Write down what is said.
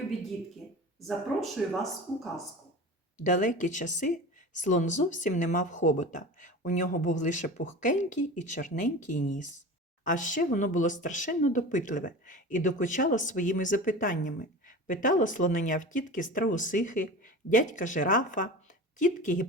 Любі дітки, запрошую вас у казку. В далекі часи слон зовсім не мав хобота, у нього був лише пухкенький і чорненький ніс. А ще воно було страшенно допитливе і докучало своїми запитаннями. Питало слоненя в тітки страусихи, дядька жирафа, тітки.